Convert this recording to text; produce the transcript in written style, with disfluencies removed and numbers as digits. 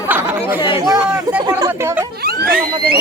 বড় করতে হবে।